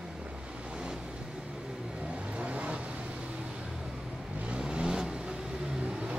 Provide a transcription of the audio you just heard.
(no speech)